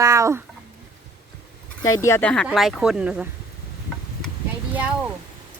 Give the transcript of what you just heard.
าว ใจเดียวแต่หักหลายคนว่าซะ ใจเดียว